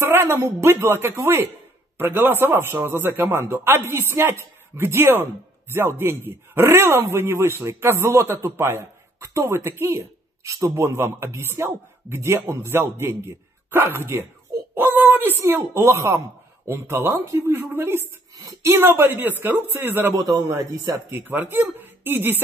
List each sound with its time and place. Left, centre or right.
0.2 s a man's voice: right
14.8 s a sound: right
15.3 s a man's voice: right
20.2 s a man's voice: right
20.8 s speech: right
21.2 s a man's voice: right